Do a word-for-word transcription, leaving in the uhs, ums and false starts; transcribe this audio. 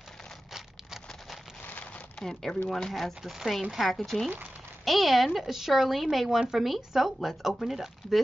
And everyone has the same packaging. And Shirlene made one for me, so let's open it up. This